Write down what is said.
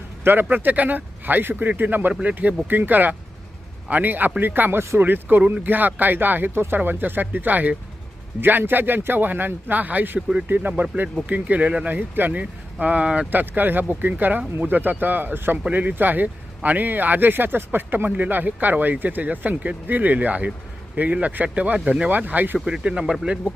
तर प्रत्येकानं हाय security number plate हे बुकिंग करा आणि आपली कामं सुरळीत करून घ्या. कायदा आहे तो सर्वांच्यासाठीच आहे. ज्यांच्या ज्यांच्या वाहनांना हाय security number plate booking केलेलं नाही, त्यांनी तात्काळ ह्या बुकिंग करा. मुदत आता संपलेलीच आहे आणि आदेशाचं स्पष्ट म्हणलेलं आहे, कारवाईचे त्याच्यात संकेत दिलेले आहेत, हेही लक्षात ठेवा. धन्यवाद. High security number plate book.